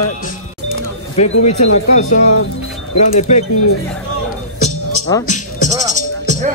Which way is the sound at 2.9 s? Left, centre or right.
Left.